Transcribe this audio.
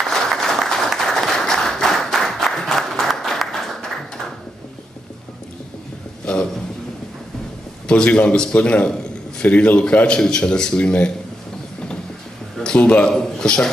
Pozivam gospodina Ferida Lukačevića da se u ime kluba Košarkaškog